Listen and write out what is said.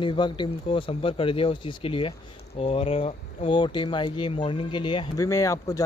विभाग टीम को संपर्क कर दिया उस चीज़ के लिए और वो टीम आएगी मॉर्निंग के लिए। अभी मैं आपको।